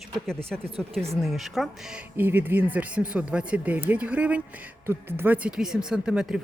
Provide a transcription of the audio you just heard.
50% знижка. І від Вінзер 729 гривень. Тут 28 см.